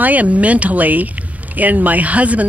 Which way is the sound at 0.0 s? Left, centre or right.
Right.